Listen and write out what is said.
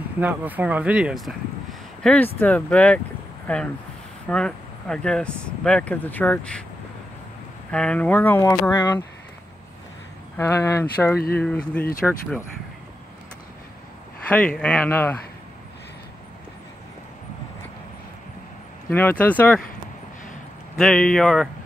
Not before my video's done. Here's the back and front, I guess, back of the church. And we're gonna walk around and show you the church building. Hey, and you know what those are? They are